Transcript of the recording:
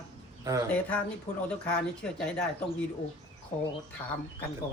เออ แต่ถ้านิพนธ์ออโต้คาร์นี่เชื่อใจได้ต้องวิดีโอคอลถามกันก่อน